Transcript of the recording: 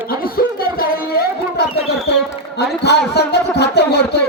आणि सुंदर एक गुण प्राप्त करतोय आणि संघाचं खातं उघडतोय.